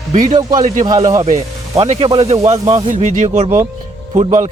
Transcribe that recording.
Video quality ভালো হবে। অনেকে বলে যে ওয়াজ মাহফিল ভিডিও করব, ফুটবল।